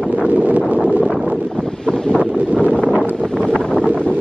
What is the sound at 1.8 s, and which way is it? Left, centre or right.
Wind noise, centre.